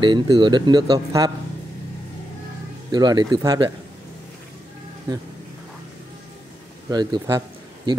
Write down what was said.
Đến từ đất nước Pháp. Đôi loa đến từ Pháp đấy ạ. Loa đến từ Pháp. Những